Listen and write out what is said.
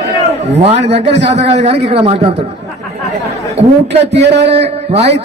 వాని దగ్గర చేత కాదు కానీ ఇక్కడ మాట్లాడతాడు. కూట్ల తీరాలే రాయి.